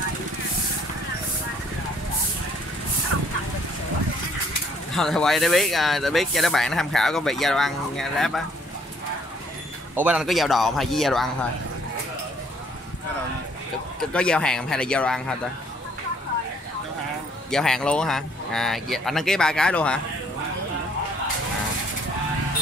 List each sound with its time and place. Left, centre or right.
3.1 s fowl: right
4.9 s speech: centre
9.9 s speech: centre
13.9 s speech: centre
17.5 s speech: centre